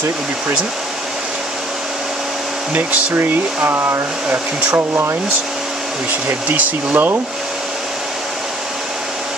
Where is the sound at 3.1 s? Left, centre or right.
Right.